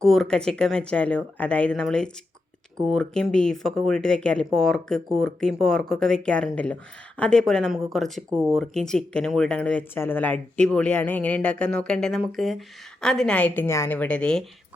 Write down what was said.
കൂർക്ക ചിക്കൻ വെച്ചാലോ? അതായത് നമ്മൾ കൂർക്കയും ബീഫൊക്കെ കൂടിയിട്ട് വെക്കാറില്ലേ, കൂർക്കയും പോർക്കൊക്കെ വെക്കാറുണ്ടല്ലോ. അതേപോലെ നമുക്ക് കുറച്ച് കൂർക്കയും ചിക്കനും കൂടിയിട്ട് അങ്ങോട്ട് വെച്ചാലോ? നല്ല അടിപൊളിയാണ്. എങ്ങനെ ഉണ്ടാക്കാൻ നോക്കണ്ടേ നമുക്ക്. അതിനായിട്ട് ഞാനിവിടെ ദേ